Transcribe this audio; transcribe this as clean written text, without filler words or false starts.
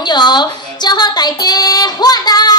友，祝福大家发。